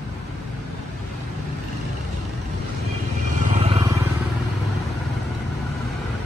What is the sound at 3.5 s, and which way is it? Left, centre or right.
Vehicle, centre.